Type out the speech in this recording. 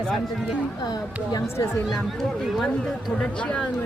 சந்ததியை யங்ஸ்டர்ஸ் எல்லாம் கூட்டி வந்து தொடர்ச்சியாக.